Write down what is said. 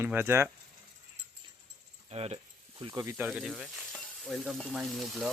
ভাজা আর ফুলকপি তরকারি হবে। Welcome to my new blog.